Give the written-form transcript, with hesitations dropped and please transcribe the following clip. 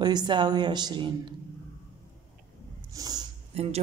ويساوي 20.